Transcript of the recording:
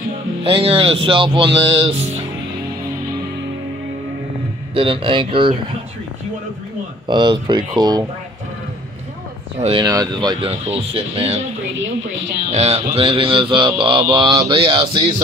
Hanger and a shelf on this. Did an anchor. Oh, that was pretty cool. You know, I just like doing cool shit, man. Radio breakdown. Yeah, finishing this up, blah, blah. But yeah, see,